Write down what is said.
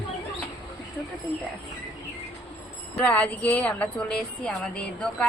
দুটো তিনটে আছে। আজকে আমরা চলে এসেছি আমাদের দোকান।